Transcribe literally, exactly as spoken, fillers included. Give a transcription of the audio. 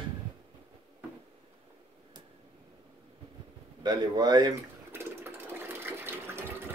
Доливаем.